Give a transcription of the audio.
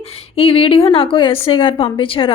ఈ వీడియో నాకు ఎస్ఐ గారు పంపించారు.